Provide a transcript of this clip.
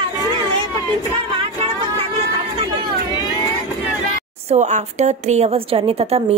So after 3 hours journey తర్వాత.